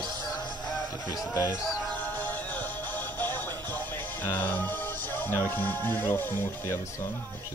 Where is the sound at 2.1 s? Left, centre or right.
Left.